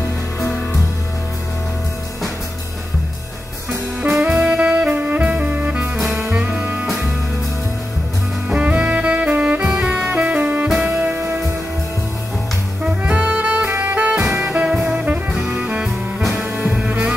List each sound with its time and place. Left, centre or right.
4.0 s jazz: centre
4.3 s saxophone: centre
6.3 s music: right
8.5 s music: centre
10.2 s saxophone: right
11.0 s music: right
13.1 s music: centre
13.7 s saxophone: right
14.5 s music: centre
15.4 s music: centre
16.5 s music: right